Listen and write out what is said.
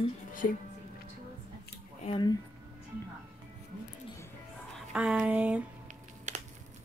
See? And I